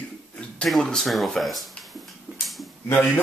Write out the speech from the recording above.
Take a look at the screen real fast. Now you know.